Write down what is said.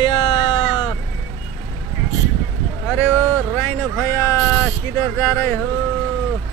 भैया, अरे ओ राइनो भैया, किधर जा रहे हो?